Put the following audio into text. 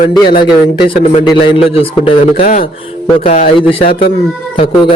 మండి అలాగే వెంకటేశ్వర మండి లైన్లో చూసుకుంటే కనుక ఒక 5% తక్కువగా.